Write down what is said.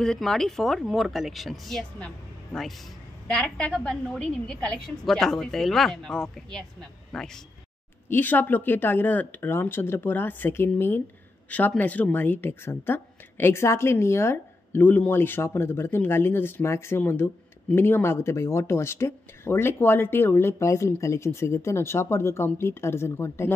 Visit ಮಾಡಿ for more collections. Yes ma'am. Nice. Direct ಆಗ ಬಂದು ನೋಡಿ, ನಿಮಗೆ ಕಲೆಕ್ಷನ್ಸ್ ಗೊತ್ತಾಗುತ್ತೆ ಅಲ್ವಾ? Okay. Yes ma'am. Nice. ಈ ಶಾಪ್ ಲೊಕೇಟ್ ಆಗಿರೋ ರಾಮಚಂದ್ರಪುರ ಸೆಕೆಂಡ್ ಮೇನ್. ಶಾಪ್ನ ಹೆಸರು ಮನಿ ಟೆಕ್ಸ್ ಅಂತ. Exactly near Lulu mall ಈ ಶಾಪ್ ಅನ್ನೋದು ಬರುತ್ತೆ ನಿಮ್ಗೆ. ಅಲ್ಲಿಂದ ಜಸ್ಟ್ ಮ್ಯಾಕ್ಸಿಮಮ್ ಒಂದು ಮಿನಿಮಮ್ ಆಗುತ್ತೆ ಬೈ ಆಟೋ ಅಷ್ಟೇ. ಒಳ್ಳೆ ಕ್ವಾಲಿಟಿ, ಒಳ್ಳೆ ಪ್ರೈಸ್ ನಿಮ್ಗೆ ಕಲೆಕ್ಷನ್ ಸಿಗುತ್ತೆ. ನಾನು ಶಾಪ್ ಅವ್ರದ್ದು complete address and contact.